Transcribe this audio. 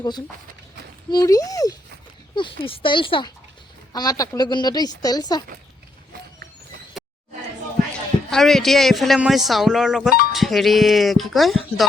কচোন মুড়ি ষ্টাইল চা, আমাৰ টাকলু গোন্ধটো ষ্টাইল চা। আৰু এতিয়া এইফালে মই চাউলৰ লগত হেৰি কি কয়।